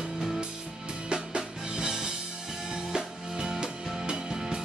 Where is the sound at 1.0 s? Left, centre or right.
Right.